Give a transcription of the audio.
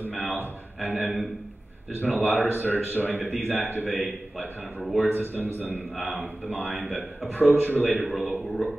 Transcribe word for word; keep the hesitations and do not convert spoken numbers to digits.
And mouth, and, and there's been a lot of research showing that these activate like kind of reward systems and um, the mind, that approach-related re-